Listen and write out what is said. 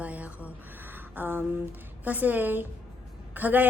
Ko. Kasi, kagaya